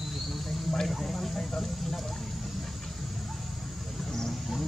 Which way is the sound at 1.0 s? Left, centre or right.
Centre.